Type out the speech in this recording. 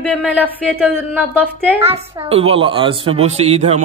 بما لفيته ونظفته. آسفة. والله اسفه، بوسي ايدها.